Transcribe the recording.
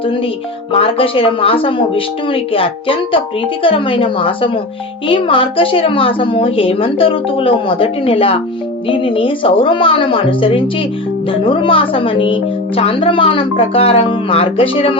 మార్గశిర మాసము విష్ణువునికి అత్యంత ప్రీతికరమైన మాసము. ఈ మార్గశిర మాసము హేమంత ఋతువులో మొదటి నెల. దీనిని సౌరమానం అనుసరించి ధనుర్మాసమని, చాంద్రమానం ప్రకారం మార్గశిర